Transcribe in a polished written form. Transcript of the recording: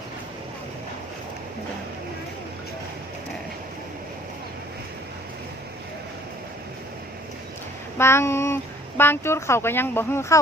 บางจุดเขาก็ยังบ่หื้อเข้า